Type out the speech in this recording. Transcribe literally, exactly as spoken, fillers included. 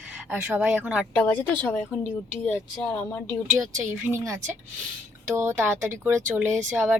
আর সবাই এখন আটটা বাজে, তো সবাই এখন ডিউটি যাচ্ছে, আর আমার ডিউটি হচ্ছে ইভিনিং আছে, তো তাড়াতাড়ি করে চলে এসে আবার।